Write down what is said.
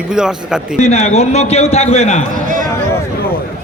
অধিনায়ক, অন্য কেউ থাকবে না।